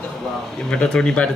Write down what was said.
Ja, maar dat hoort niet bij de